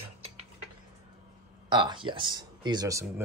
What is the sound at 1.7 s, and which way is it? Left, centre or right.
Speech, centre.